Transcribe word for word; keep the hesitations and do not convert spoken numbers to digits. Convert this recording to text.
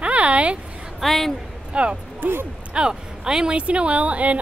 Hi, I'm, oh, oh, I am Lacey Noel, and